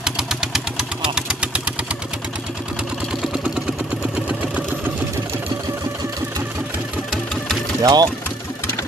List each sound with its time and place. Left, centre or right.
0.0 s vehicle: centre
3.5 s vehicle: centre
7.8 s speech: right